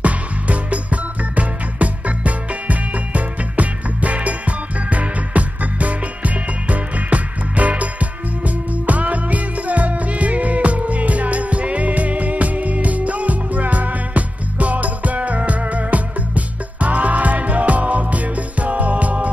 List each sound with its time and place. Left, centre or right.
0.0 s music: right